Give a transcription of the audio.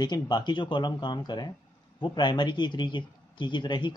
लेकिन बाकी जो कॉलम काम करें वो प्राइमरी की तरह ही।